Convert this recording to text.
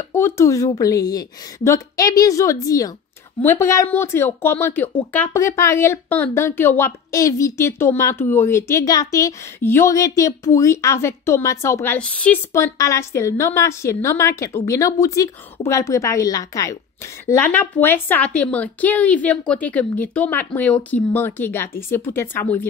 Ou toujou plenyen. Donk, ebyen jodi an, mwen pral montre w kòman ke ou ka prepare l pandan ke w ap evite tomat ou yo rete gate, yo rete pouri avèk tomat sa ou pral sispann al achte l nan mache, nan makèt oubyen nan boutik, ou pral prepare l lakay ou. La n ap wè sa te manke rive m kote ke m gen tomat mwen yo ki manke gate. Se poutèt sa mwen vin.